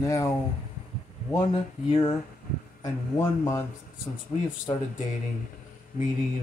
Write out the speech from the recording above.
Now 1 year and 1 month since we have started dating, meeting.